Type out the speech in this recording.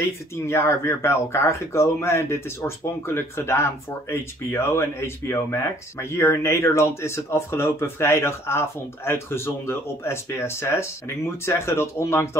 17 jaar weer bij elkaar gekomen. En dit is oorspronkelijk gedaan voor HBO en HBO Max. Maar hier in Nederland is het afgelopen vrijdagavond uitgezonden op SBS 6. En ik moet zeggen dat ondanks